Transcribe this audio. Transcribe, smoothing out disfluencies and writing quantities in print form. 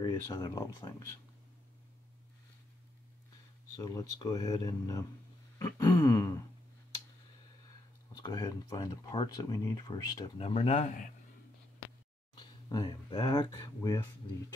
Various other little things. So let's go ahead and find the parts that we need for step number 9. I am back with the